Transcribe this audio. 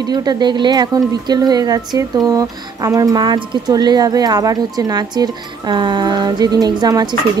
ভিডিওটা দেখলে এখন বিকেল হয়ে গেছে, তো আমার মা আজকে চলে যাবে, আবার হচ্ছে নাচের যেদিন এক্সাম আছে সেদিন।